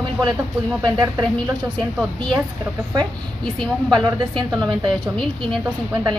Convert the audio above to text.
Mil boletos pudimos vender 3.810, creo que fue. Hicimos un valor de 198.550.